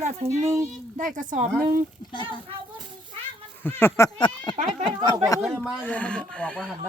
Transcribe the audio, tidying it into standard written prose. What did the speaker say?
ละถุงหนึงได้กระสอบหนึง ไปไป เจ้า เอาไป บอกเคยมาอยู่มันจะออกมาหัน